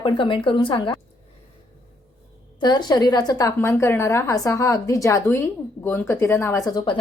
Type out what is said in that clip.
पण कमेंट करून सांगा. तर शरीराचं तापमान करणारा असा हा अगदी जादुई गोंद कतिरा नावाचा जो पदार्थ.